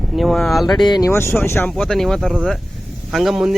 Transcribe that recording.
ನೀವು ಆಲ್ರೆಡಿ ನೀವು ಶಾಂಪೂ ಅಂತ ನೀವ ತರೋದು. ಹಂಗ ಮುಂದಿನ.